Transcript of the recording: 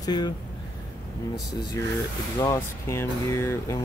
2. And this is your exhaust cam gear, and